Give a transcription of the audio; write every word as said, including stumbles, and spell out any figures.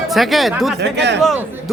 ছেঁকে দুধ।